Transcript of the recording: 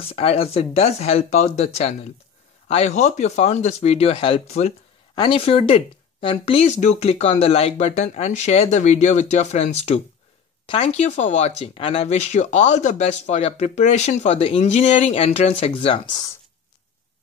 as it does help out the channel. I hope you found this video helpful, and if you did, then please do click on the like button and share the video with your friends too. Thank you for watching, and I wish you all the best for your preparation for the engineering entrance exams.